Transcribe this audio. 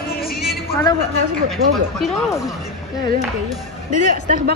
Mana Bu? Nggak usah, Bu. Bawa, Bu. Tidak. Ya udah, oke aja. Udah, Starbucks.